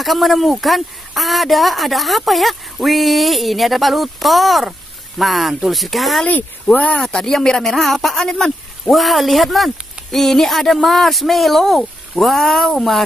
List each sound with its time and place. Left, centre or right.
0.0 s speech: centre
6.2 s speech: left
6.9 s speech: centre